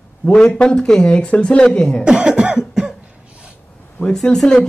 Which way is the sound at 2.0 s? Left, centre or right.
Centre.